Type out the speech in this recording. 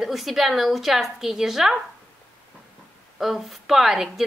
У себя на участке ежа в паре, где